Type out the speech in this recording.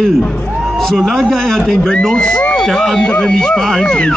Solange er den Genuss der anderen nicht beeinträchtigt.